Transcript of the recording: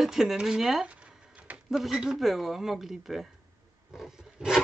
Gelatyny, no nie? Dobrze by było, mogliby.